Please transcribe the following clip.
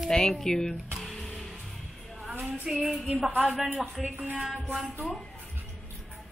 Thank you. Ang si ginbakal laklik nga kwanto.